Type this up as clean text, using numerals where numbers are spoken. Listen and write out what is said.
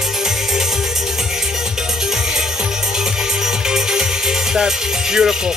That's beautiful.